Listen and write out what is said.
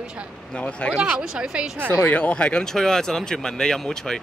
場，嗱，我係咁好多口水飛出嚟。 Sorry，我係咁吹啊，就諗住問你有冇除。